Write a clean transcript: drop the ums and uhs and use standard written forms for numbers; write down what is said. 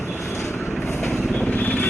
(no speech)